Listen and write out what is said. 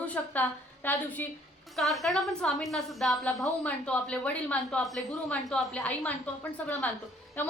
शकता त्या दिवशी, कारण आपण स्वामींना सुद्धा आपला भाऊ मानतो, आपले वडील मानतो, आपले गुरु मानतो, आपले आई मानतो, आपण सगळं मानतो. त्यामुळे.